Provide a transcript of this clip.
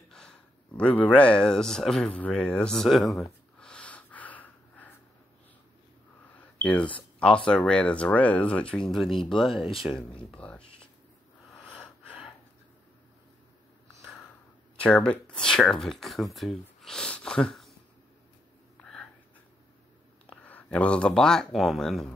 Ruby Rose. Ruby Rose. Is also red as a rose, which means when he blushed, and he blushed. Cherbic, too. It was the black woman.